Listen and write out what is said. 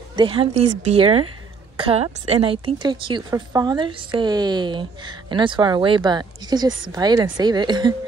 They have these beer cups, and I think they're cute for Father's Day. I know it's far away, but you could just buy it and save it.